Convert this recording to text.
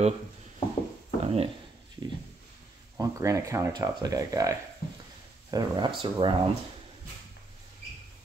I mean, if you want granite countertops, I got a guy. It wraps around.